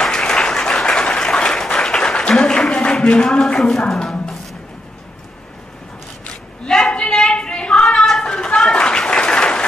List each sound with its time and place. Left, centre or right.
0.0 s applause: centre
3.3 s speech: centre
4.0 s music: centre
6.6 s a sound: centre